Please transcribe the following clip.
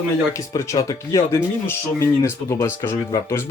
Якість перчаток. Є один мінус, що мені не сподобалось, скажу відверто. Ось.